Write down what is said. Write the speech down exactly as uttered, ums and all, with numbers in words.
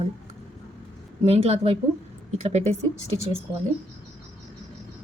Main cloth వైపు ఇట్లా పెట్టేసి స్టిచ్ వేసుకోవాలి.